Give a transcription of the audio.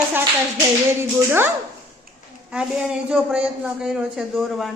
આકાશભાઈ, very good હો. આ બેને જો પ્રયત્ન કર્યો છે દોરવાનો.